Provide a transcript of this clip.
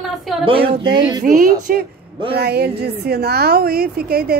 Eu dei 20 para ele de sinal e fiquei devendo.